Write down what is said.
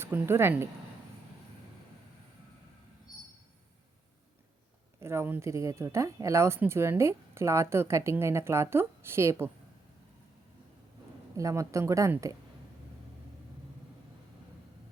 చేసుకుంటూ రండి. రౌండ్ తిరిగే చోట ఎలా వస్తుంది చూడండి. క్లాత్ కటింగ్ అయిన క్లాత్ షేపు ఇలా మొత్తం కూడా అంతే.